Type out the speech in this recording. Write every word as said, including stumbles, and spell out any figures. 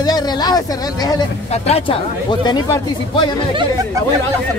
Relájese, déjele, catracha. Usted ni participó, ya me le quiere. Abuelo, hágase.